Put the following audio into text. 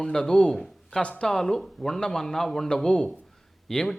ఉండదు, కష్టాలు ఉండమన్నా ఉండవు. ఏమిటి?